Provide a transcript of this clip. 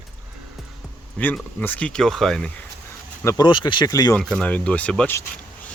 Він наскільки охайний. На порожках ще клейонка навіть досі, бачите?